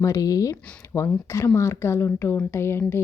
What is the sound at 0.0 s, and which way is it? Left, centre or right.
Speech, left.